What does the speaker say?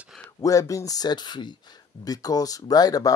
were being set free because right about